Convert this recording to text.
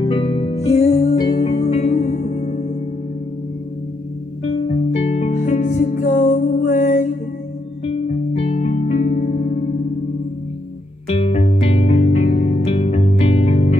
You had to go away.